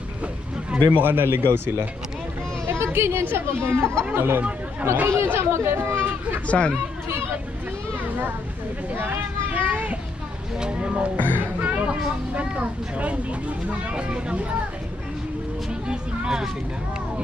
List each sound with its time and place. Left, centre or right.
0.9 s speech: right
2.6 s a sound: right
3.3 s speech: right
5.0 s speech: right
6.4 s speech: left
8.9 s speech: right
9.5 s a child's voice: right
10.6 s speech: right
11.1 s speech: left
11.6 s a sound: right
12.4 s speech: right
15.9 s a sound: centre